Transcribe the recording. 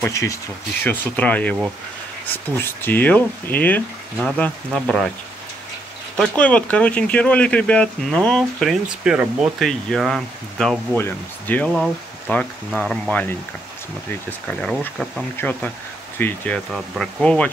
Почистил. Еще с утра я его спустил и надо набрать. Такой вот коротенький ролик, ребят, но в принципе работой я доволен. Сделал так нормальненько. Смотрите, скалярушка там что-то. Видите, это отбраковочка.